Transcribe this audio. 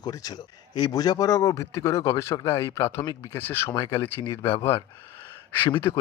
করেছিল। এই বোঝাপড়ার উপর ভিত্তি করে গবেষকরা এই প্রাথমিক বিকাশের সময়কালে চিনির ব্যবহার সীমিত।